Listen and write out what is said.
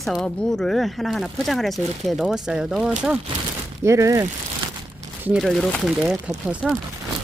그래서 무를 하나하나 포장을 해서 이렇게 넣었어요. 넣어서 얘를 비닐을 이렇게 이제 덮어서.